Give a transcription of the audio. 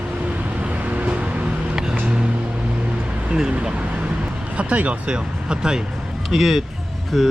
끝내줍니다. 팟타이가 왔어요. 팟타이. 이게 그